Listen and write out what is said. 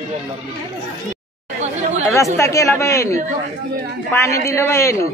रस्ता केला बायांनी, पाणी दिलं बायांनी.